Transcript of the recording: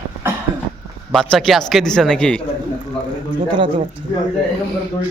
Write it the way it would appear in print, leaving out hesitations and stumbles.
বাচ্চা কি আজকে দিছে নাকি? গত রাতে বাচ্চা।